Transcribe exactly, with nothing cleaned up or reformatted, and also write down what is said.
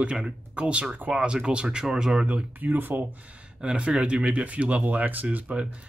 Looking at a Gold Star Rayquaza, Gold Star Charizard, they look beautiful. And then I figured I'd do maybe a few level X's, but